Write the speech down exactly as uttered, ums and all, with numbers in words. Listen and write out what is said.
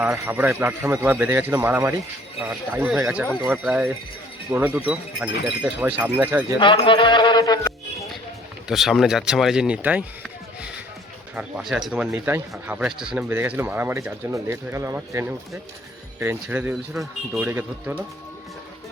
আর হাবড়ায় প্ল্যাটফর্মে তোমার বেঁধে গেছিলো মারামারি। আর টাইম হয়ে গেছে এখন তোমার প্রায় পৌনে দুটো। আর নিতাই ফিতাই সবাই সামনে আছে যেহেতু, তো সামনে যাচ্ছে আমার এই যে নিতাই, আর পাশে আছে তোমার নিতাই। আর হাবড়া স্টেশনে বেঁধে গেছিলো মারামারি, যার জন্য লেট হয়ে গেল আমার ট্রেনে উঠতে। ট্রেন ছেড়ে দিয়েছিল, দৌড়ে গিয়ে ধরতে হলো।